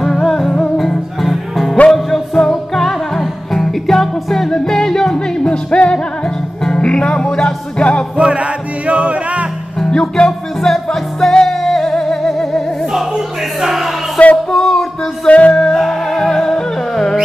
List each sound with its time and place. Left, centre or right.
0.0 s music: centre
8.2 s music: right
9.8 s music: centre
12.9 s music: centre
14.2 s music: left
14.5 s music: centre
15.2 s music: left
15.6 s music: centre